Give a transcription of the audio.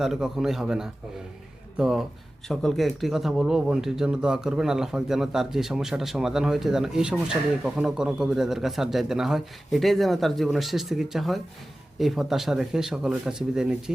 তাহলে কখনোই হবে না। তো সকলকে একটি কথা বলবো, বোনটির জন্য দোয়া করবেন, আল্লাহ পাক যেন তার যে সমস্যাটা সমাধান হয়েছে, যেন এই সমস্যা নিয়ে কখনো কোনো কবিরাজের কাছে আর যাইতে না হয়, এটাই যেন তার জীবনের শেষ চিকিৎসা হয়, এই প্রত্যাশা রেখে সকলের কাছে বিদায় নিচ্ছি।